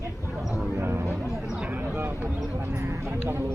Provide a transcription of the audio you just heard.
ยาว แต่มันก็มันต้อง